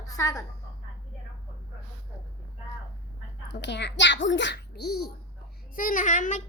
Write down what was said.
สร้างก่อน โอเคฮะ อย่าเพิ่งถ่ายดิ ซึ่งนะคะเมื่อ